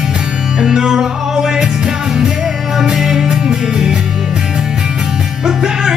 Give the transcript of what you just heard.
And they're always condemning me. But there